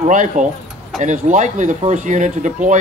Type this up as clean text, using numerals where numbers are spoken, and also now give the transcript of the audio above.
Rifle and is likely the first unit to deploy.